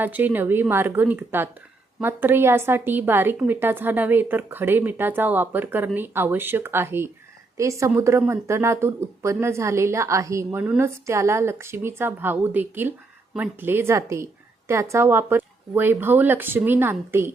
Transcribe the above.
चे नवे मार्ग निघतात. मात्र यासाठी बारीक मिठाचा नव्हे तर खडे मिठाचा वापर करणे आवश्यक आहे. ते समुद्र मंथनातून उत्पन्न झालेला आहे, म्हणूनच त्याला लक्ष्मीचा भाऊ देखील म्हटले जाते. त्याचा वापर वैभव लक्ष्मी नांदते.